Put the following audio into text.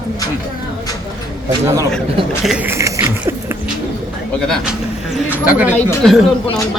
ಓಕೆನಾ? ಚಾಕ್ಲೇಟ್.